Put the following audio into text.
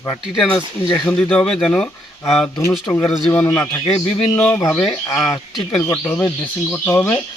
বা tetanus injection দিতে হবে যেন ধনুষ্টঙ্কারের জীবাণু না থাকে। বিভিন্নভাবে ট্রিটমেন্ট করতে হবে, ড্রেসিং করতে হবে।